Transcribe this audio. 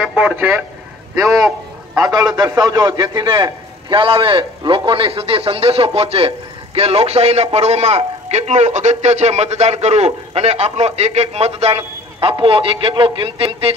Board છે તેઓ આગળ દર્શાવજો, જેથીને ખ્યાલ આવે, લોકોની સુધી સંદેશો પહોંચે કે લોકશાહીના પર્વમાં કેટલું અગત્ય છે મતદાન કરવું અને આપનો એક એક મતદાન આપવો એ કેટલો કિંમતી.